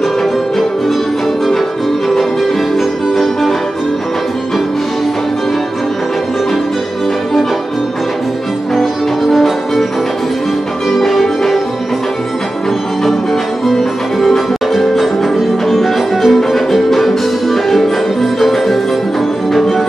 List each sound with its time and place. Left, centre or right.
8.7 s music: centre
10.9 s change ringing: centre
13.7 s music: centre
14.7 s music: centre